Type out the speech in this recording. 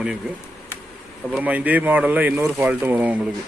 பண்ணியிருக்கு. அப்புறமா இதே மாடலில் இன்னொரு ஃபால்ட்டும் வரும் உங்களுக்கு.